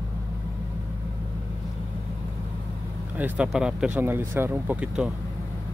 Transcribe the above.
Ahí está para personalizar un poquito.